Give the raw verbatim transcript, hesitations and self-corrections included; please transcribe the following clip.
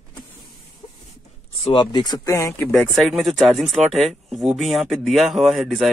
सो, आप देख सकते हैं कि बैक साइड में जो चार्जिंग स्लॉट है वो भी यहाँ पे दिया हुआ है डिजायर।